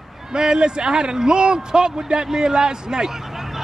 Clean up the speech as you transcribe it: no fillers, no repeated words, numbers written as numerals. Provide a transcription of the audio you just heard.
Man, listen, I had a long talk with that man last night.